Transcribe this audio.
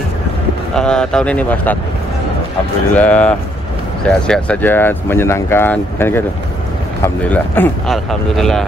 tahun ini, Pak Ustadz? Alhamdulillah sehat-sehat saja, menyenangkan kan gitu. Alhamdulillah. Alhamdulillah.